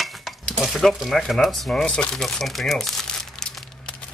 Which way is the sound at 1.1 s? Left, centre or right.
Centre.